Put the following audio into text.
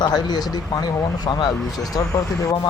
Highly acidic પાણી હોવાનું સામે આવ્યું છે. સ્થળ પરથી લેવામાં.